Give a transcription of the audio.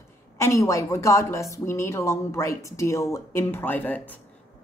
Anyway, regardless, we need a long break to deal in private.